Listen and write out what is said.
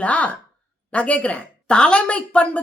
நான் கேக்குறேன், தலைமை பண்பு.